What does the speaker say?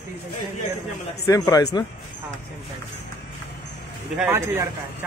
Same price ना? हाँ, same price. 5000 का है।